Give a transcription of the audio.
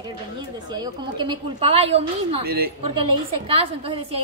Venir, decía yo, como que me culpaba yo misma, Mire, porque le hice caso, entonces decía.